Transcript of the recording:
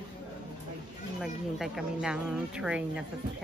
Maghihintay kami ng train na sasakyan.